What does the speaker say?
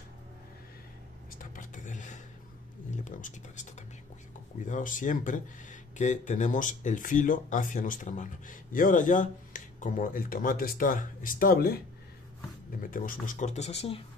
Esta parte del... Y le podemos quitar esto también, cuidado, con cuidado siempre que tenemos el filo hacia nuestra mano. Y ahora ya, como el tomate está estable, le metemos unos cortes así.